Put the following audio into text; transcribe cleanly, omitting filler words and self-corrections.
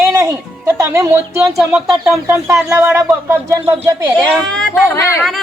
નહીં તો તમે મોતીઓ ચમકતા ટમટમ તારલા વાળા કબજા ને બબજા પહેર્યા. તાર મામાને.